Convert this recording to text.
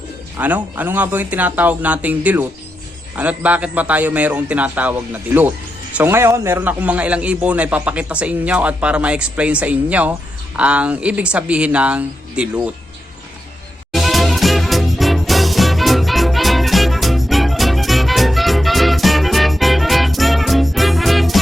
Ano? Ano nga ba yung tinatawag nating dilute? Ano at bakit ba tayo mayroong tinatawag na dilute? So ngayon, meron akong mga ilang ibon na ipapakita sa inyo at para ma-explain sa inyo ang ibig sabihin ng dilute.